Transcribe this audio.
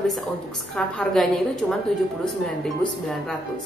Bisa untuk scrub, harganya itu cuma 79.900.